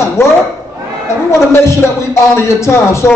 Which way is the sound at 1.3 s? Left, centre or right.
Left.